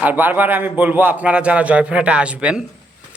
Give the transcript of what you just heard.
আর বারবার আমি বলবো, আপনারা যারা জয়পুরহাটে আসবেন,